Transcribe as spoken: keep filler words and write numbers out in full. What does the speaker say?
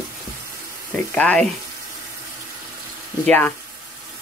Se cae. Ya.